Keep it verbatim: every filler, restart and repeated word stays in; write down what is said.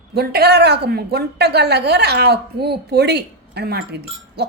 గుంటగలరాకు గుంటగలగర ఆకు పొడి అనమాట ఇది.